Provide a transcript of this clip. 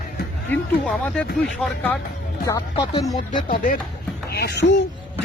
কিন্তু আমাদের দুই সরকার জাতপাতের মধ্যে তাদের আশু।